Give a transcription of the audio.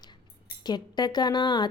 கெட்டகனா.